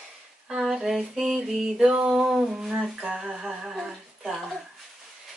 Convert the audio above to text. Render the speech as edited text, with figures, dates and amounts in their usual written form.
Ha recibido una carta.